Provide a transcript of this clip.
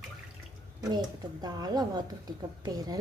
මේකට දාලා වතුර ටික පෙරලා.